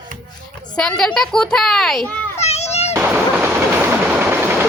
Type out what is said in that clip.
স্যান্ডেলটা কোথায়?